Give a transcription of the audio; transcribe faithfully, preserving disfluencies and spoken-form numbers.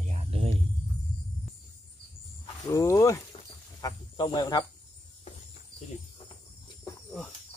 หยาดเลย โอ้ย พักเศร้าเมื่อยก่อนครับ ที่นี่